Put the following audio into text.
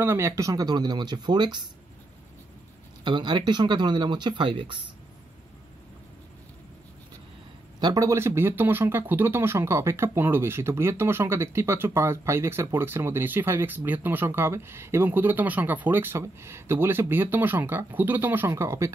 আমি একটি সংখ্যা ধরে নিলাম হচ্ছে 4x এবং আরেকটি সংখ্যা ধরে নিলাম হচ্ছে 5x। তারপরে বলেছে বৃহত্তম সংখ্যা ক্ষুদ্রতম সংখ্যা অপেক্ষা 15 বেশি। তো বৃহত্তম সংখ্যা দেখতেই পাচ্ছ 5x আর 4x এর মধ্যে নিশ্চয়ই 5x বৃহত্তম সংখ্যা হবে এবং ক্ষুদ্রতম সংখ্যা 4x হবে। তো বলেছে বৃহত্তম সংখ্যা ক্ষুদ্রতম সংখ্যা অপেক্ষা